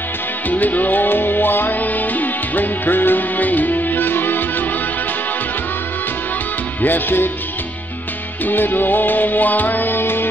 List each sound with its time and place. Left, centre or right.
0.5 s music: left
6.8 s music: left
8.5 s music: left